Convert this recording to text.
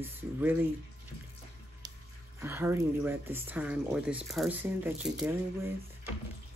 Really hurting you at this time, or this person that you're dealing with.